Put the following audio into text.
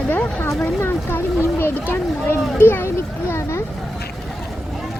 അവിടെ നിന്ന് ആൾക്കാർ മീൻ മേടിക്കാൻ റെഡിയായി നിൽക്കുകയാണ്.